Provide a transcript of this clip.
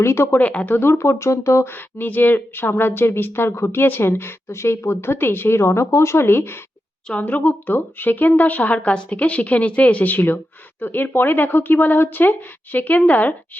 দলিত করে এতদূর পর্যন্ত নিজের সাম্রাজ্যের বিস্তার ঘটিয়েছেন, তো সেই পদ্ধতি, সেই রণকৌশলই চন্দ্রগুপ্ত সেকেন্দার শাহার কাছ থেকে শিখে নিতে এসেছিল। তো এরপরে দেখো কি বলা হচ্ছে, সেকেন্দার।